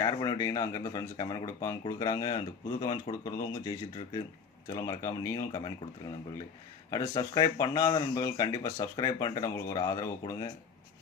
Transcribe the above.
Share பண்ணிவிட்டீங்கன்னா அங்கேருந்து friends comment கொடுப்பாங்க, கொடுக்குறாங்க. அந்த புது கமெண்ட்ஸ் கொடுக்குறதும் உங்க ஜெயிச்சிட்டு இருக்கு. சொல்ல மறக்காமல் நீங்களும் கமெண்ட் கொடுத்துருங்க நண்பர்களே. அடுத்து சப்ஸ்கிரைப் பண்ணாத நண்பர்கள் கண்டிப்பாக சப்ஸ்கிரைப் பண்ணிட்டு நம்மளுக்கு ஒரு ஆதரவு கொடுங்க.